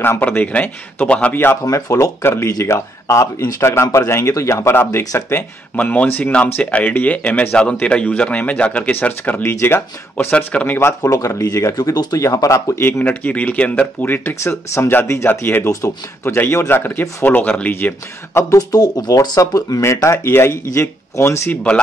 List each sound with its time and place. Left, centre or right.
0.0 s speech: left
1.6 s speech: left
10.3 s speech: centre
11.0 s speech: left
11.7 s speech: left
13.0 s speech: centre
15.6 s speech: left
16.3 s speech: left
18.5 s speech: left